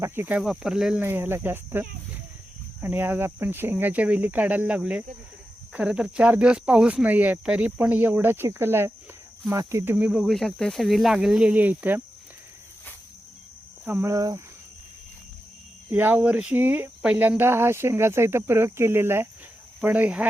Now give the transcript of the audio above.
बाकी काय वापरलेलं नाही ह्याला जास्त. आणि आज आपण शेंगाच्या वेली काढायला लागले. खरं तर 4 दिवस पाऊस नाही आहे, तरी पण एवढा चिखल आहे. माती तुम्ही बघू शकता, सगळी लागलेली आहे इथं. त्यामुळं यावर्षी पहिल्यांदा हा शेंगाचा इथं प्रयोग केलेला आहे, पण ह्या.